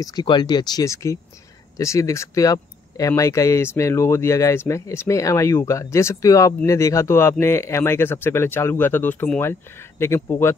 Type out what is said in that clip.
इसकी क्वालिटी अच्छी है इसकी। जैसे देख सकते हो आप MI का ये इसमें लोगो दिया गया है, इसमें MIU का देख सकते हो। आपने देखा तो आपने MI का सबसे पहले चालू हुआ था दोस्तों मोबाइल, लेकिन पोको।